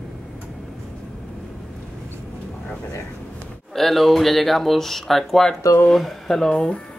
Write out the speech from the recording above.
One more over there. Hello, ya llegamos al cuarto. Hello.